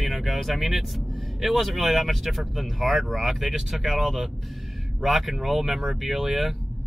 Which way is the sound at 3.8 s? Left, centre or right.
Centre.